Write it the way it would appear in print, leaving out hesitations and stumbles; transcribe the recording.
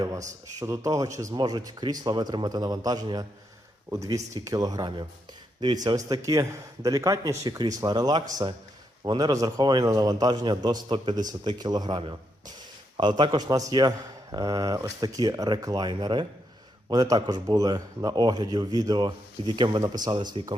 Вас щодо того, чи зможуть крісла витримати навантаження у 200 кг. Дивіться, ось такі делікатніші крісла, релакси, вони розраховані на навантаження до 150 кг. Але також у нас є ось такі реклайнери. Вони також були на огляді у відео, під яким ви написали свій коментар.